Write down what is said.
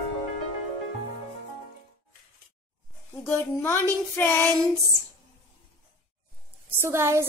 Good morning friends. So guys,